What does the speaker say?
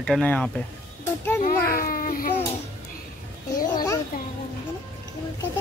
Button है यहाँ पे। बटन।